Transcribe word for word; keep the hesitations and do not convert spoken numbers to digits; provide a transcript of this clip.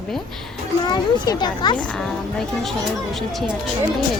আর আমরা এখানে সবাই বসেছি একসঙ্গে।